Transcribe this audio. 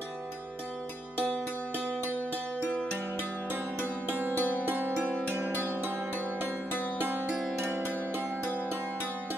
(no speech)